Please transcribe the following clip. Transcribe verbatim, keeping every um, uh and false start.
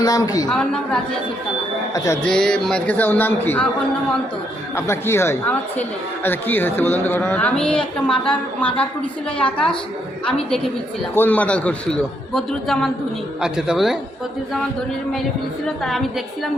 নাম কি? আমার নাম রাজিয়া সুলতানা। আচ্ছা, যে মার খেয়েছে ওর নাম কি? আমার নাম অন্তর। আপনার কি হয়? আমার ছেলে। আচ্ছা, কি হয়েছে বলুন তো ঘটনাটা? আমি একটা মার্ডার মার্ডার করেছিল এই আকাশ, আমি দেখে ফেলছিলাম। কোন মার্ডার করছিল? বদরুজ্জামান ধোনি। আচ্ছা, তারপরে? বদরুজ্জামান ধোনির মেরে ফেলেছিল, তাই আমি দেখছিলাম।